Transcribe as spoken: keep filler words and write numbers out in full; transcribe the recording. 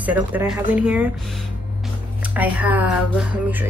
Setup that I have in here. I have, let me show